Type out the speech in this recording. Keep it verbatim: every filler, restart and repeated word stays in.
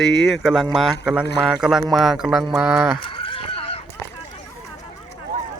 กำลังมากำลังมากำลังมากำลังมา